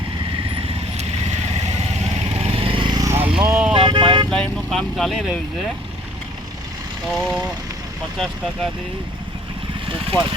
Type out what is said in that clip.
હાલનો આ પાઇપલાઇનનું કામ ચાલી રહ્યું છે, તો 50%થી ઉપર.